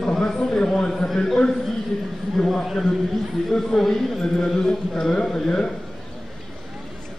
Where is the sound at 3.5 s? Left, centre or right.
Centre.